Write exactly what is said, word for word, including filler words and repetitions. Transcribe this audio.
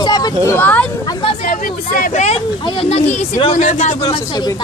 seventy-one? seventy-seven? Ayun, nag-iisip muna bago magsalita.